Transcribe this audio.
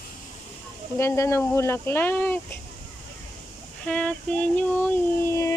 Ang ganda ng bulaklak. Happy New Year!